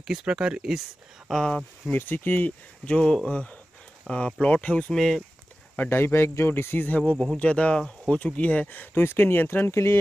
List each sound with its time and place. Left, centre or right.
0.0 s speech: centre
1.3 s speech: centre
1.9 s speech: left
2.8 s speech: centre
4.1 s speech: centre
4.4 s speech: centre
5.9 s speech: left
7.0 s speech: centre
8.9 s speech: left
9.7 s speech: left